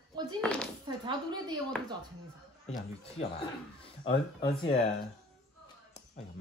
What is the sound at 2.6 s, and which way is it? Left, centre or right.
Speech, left.